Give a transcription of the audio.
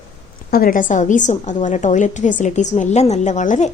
അവരുടെ സർവീസും അതുപോലെ ടോയ്ലറ്റ് ഫെസിലിറ്റീസും എല്ലാം നല്ല വളരെ